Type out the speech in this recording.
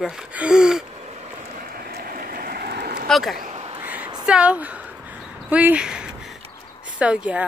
Okay. So yeah.